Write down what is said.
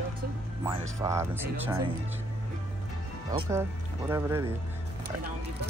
Minus 5 and some change. Okay, whatever that is.